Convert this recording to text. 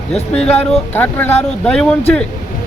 SP గారు, collector గారు దయ ఉంచి.